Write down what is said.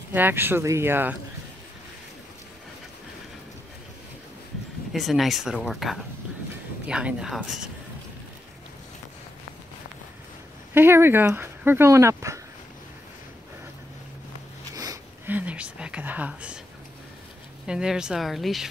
It actually is a nice little workout behind the house. And here we go. We're going up. And there's the back of the house. And there's our leash.